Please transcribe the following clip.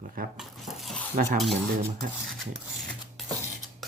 นะครับ เราทำเหมือนเดิมนะครับ